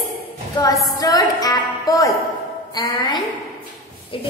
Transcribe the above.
Custard apple and it